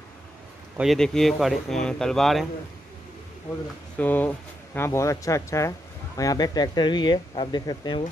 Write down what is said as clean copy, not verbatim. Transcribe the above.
और ये देखिए तलवार है। तो यहाँ बहुत अच्छा अच्छा है। और यहाँ पे ट्रैक्टर भी है, आप देख सकते हैं वो।